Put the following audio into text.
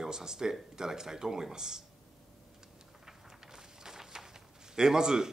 をさせていただきたいと思います。まず、